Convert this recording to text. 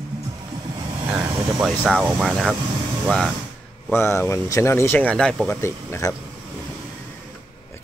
มันจะปล่อยซาวออกมานะครับ ว่ามัน channel นี้ใช้งานได้ปกตินะครับ